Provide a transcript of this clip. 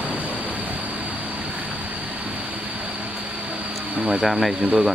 Ngoài ra hôm nay chúng tôi còn